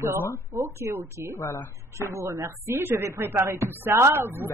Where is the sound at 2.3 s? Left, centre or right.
Right.